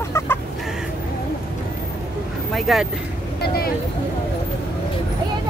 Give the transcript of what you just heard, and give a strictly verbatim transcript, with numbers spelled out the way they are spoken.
Oh my God.